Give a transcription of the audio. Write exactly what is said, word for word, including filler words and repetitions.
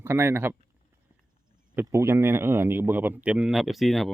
ข้างในนะครับ ไปปลูกยังไงนะเออนี่ก็เบิ่งครับเต็มนะครับ เอฟ ซี นะครับ